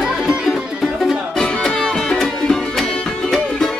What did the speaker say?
(no speech)